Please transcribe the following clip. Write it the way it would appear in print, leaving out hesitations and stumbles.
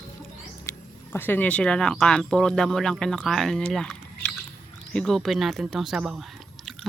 Kasi hindi sila nakain. Puro damo lang kinakain nila. Higupin natin tong sabaw.